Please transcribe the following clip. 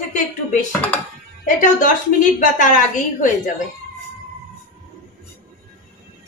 থেকে একটু বেশি। এটাও 10 মিনিট বা তার আগেই হয়ে যাবে।